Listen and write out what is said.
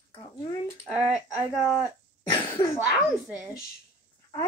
Got one. Alright, I got clownfish. I